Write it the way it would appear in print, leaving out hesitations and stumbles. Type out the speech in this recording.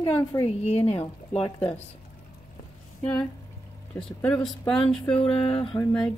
Going for a year now, like this. You know, just a bit of a sponge filter, homemade.